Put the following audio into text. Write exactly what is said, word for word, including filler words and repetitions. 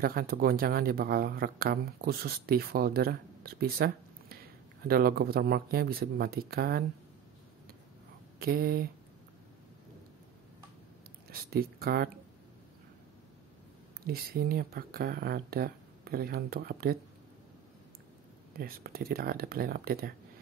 Gerakan atau goncangan dia bakal rekam khusus di folder terpisah. Ada logo watermarknya, bisa dimatikan. Oke. S D card. Di sini apakah ada pilihan untuk update? Oke, seperti tidak ada pilihan update ya.